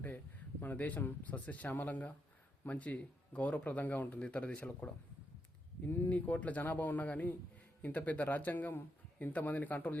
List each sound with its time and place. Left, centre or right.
0.6 s speech: left